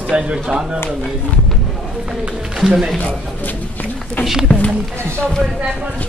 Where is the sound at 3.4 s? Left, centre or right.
Left.